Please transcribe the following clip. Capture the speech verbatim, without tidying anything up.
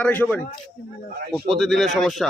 আড়াইশো বাড়ি। প্রতিদিনের সমস্যা।